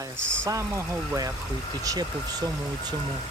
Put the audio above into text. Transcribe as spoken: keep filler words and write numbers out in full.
З самого верху і тече по всьому цьому.